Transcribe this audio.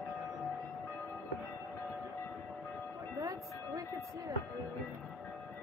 We could see that earlier.